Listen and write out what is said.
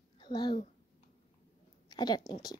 Hello. I don't think he